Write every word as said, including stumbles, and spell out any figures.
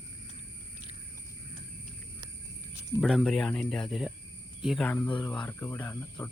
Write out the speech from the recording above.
ഇവിടം വരെയാണ് ഇതിന്റെ അതിര്. ഈ കാണുന്നത് ഒരു വാർക്ക വീടാണ്.